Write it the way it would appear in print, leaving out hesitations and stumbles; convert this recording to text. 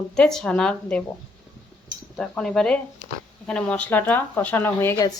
মধ্যে ছানা দেব। তো এখন এবারে এখানে মশলাটা কষানো হয়ে গেছে।